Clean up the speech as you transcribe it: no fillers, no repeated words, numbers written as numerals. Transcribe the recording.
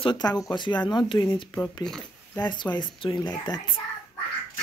So tangle because you are not doing it properly. That's why it's doing like that.